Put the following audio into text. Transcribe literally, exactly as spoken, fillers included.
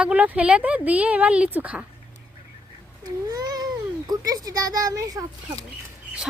গুলো ফেলে দে, দিয়ে এবার লিচু খা। খুব টেস্টি দাদা, আমি সব খাবো।